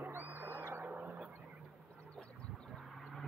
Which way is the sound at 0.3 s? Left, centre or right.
Right.